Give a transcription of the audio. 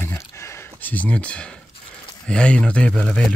Siis nüüd jäi no tee peale veel.